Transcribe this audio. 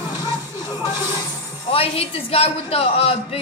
Oh, I hate this guy with the big.